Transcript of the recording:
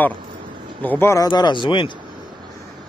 الغبار هذا راه زوين.